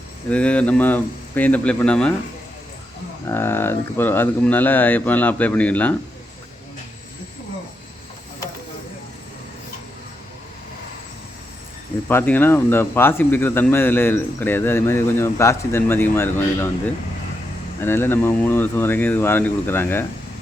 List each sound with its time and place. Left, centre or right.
0.3 s speech: centre
3.2 s speech: centre
12.0 s speech: centre